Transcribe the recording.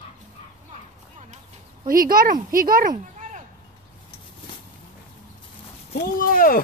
Oh, he got him. He got him. Pull.